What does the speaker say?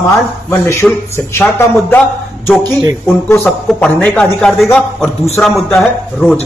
व निःशुल्क शिक्षा का मुद्दा, जो कि उनको सबको पढ़ने का अधिकार देगा, और दूसरा मुद्दा है रोजगार।